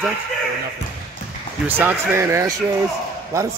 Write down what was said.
Sox? 4-0. You a Sox fan, Astros? A lot of